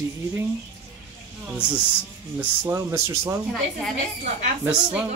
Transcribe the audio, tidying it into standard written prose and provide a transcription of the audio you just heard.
Eating. And this is Miss Slow, Mr. Slow? This is Miss Slow. Miss Slow.